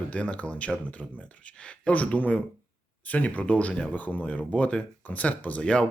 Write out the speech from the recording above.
Людина Каланча Дмитро Дмитрович. Я вже думаю, сьогодні продовження виховної роботи, концерт по заявкам.